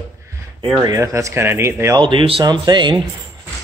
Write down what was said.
area. That's kind of neat. They all do something.